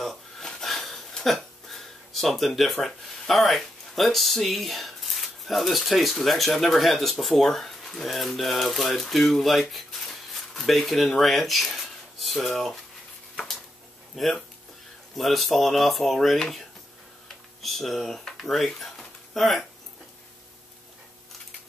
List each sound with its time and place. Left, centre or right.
0.0 s speech: centre
14.1 s speech: centre